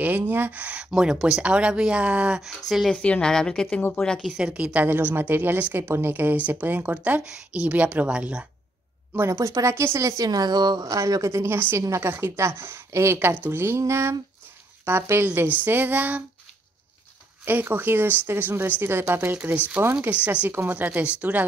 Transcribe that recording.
Pequeña. Bueno, pues ahora voy a seleccionar a ver qué tengo por aquí cerquita de los materiales que pone que se pueden cortar y voy a probarla. Bueno, pues por aquí he seleccionado a lo que tenía así en una cajita, cartulina, papel de seda. He cogido este que es un restito de papel crespón, que es así como otra textura.